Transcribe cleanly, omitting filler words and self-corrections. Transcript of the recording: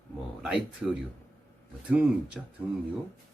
뭐 라이트류, 뭐 등 있죠? 등류.